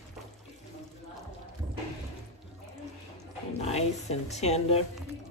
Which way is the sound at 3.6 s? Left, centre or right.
Left.